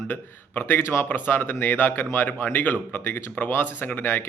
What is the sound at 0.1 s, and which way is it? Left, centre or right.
Speech, left.